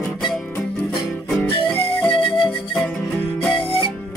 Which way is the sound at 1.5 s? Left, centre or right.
Left.